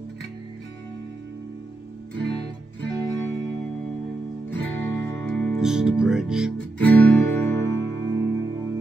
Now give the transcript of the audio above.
This is the bridge.